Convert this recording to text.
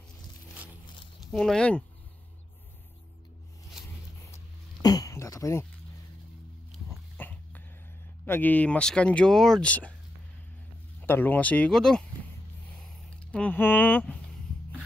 Una yan. Data pa ini. Nagimas kan George. Tallo nga sigud, oh.